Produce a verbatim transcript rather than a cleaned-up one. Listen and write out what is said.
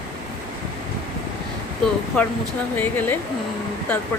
তো ঘর মোছা হয়ে গেলে তারপরে।